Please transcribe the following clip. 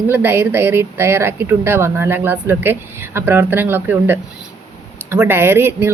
നിങ്ങൾ ഡയറി തയ്യാറാക്കിയിട്ടുണ്ടാവാം. നാലാം ക്ലാസ്സിലൊക്കെ ആ പ്രവർത്തനങ്ങളൊക്കെ ഉണ്ട്. അപ്പോൾ ഡയറി നിങ്ങൾ.